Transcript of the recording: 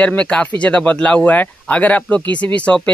में काफ़ी ज़्यादा बदलाव हुआ है। अगर आप लोग किसी भी शॉप पे।